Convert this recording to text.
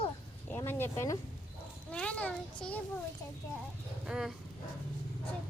ఏమని చెప్పాను? నేను చిరుపు చెప్పా. ఆ.